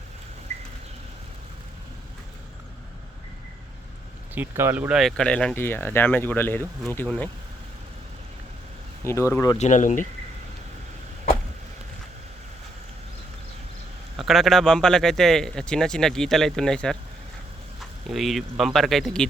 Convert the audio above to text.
Seat కవర్లు కూడా ఎక్కడ ఎలాంటి డ్యామేజ్ కూడా లేదు, నీట్గా ఉన్నాయి. ఈ డోర్ కూడా ఒరిజినల్ ఉంది. అక్కడక్కడ బంపర్లకైతే చిన్న చిన్న గీతలు అయితే ఉన్నాయి సార్. ఈ బంపర్కి అయితే గీత.